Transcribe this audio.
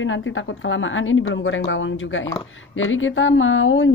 Nanti takut kelamaan, ini belum goreng bawang juga ya. Jadi kita mau